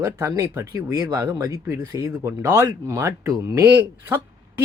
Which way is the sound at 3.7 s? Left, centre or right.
Right.